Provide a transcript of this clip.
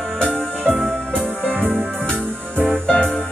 (no speech)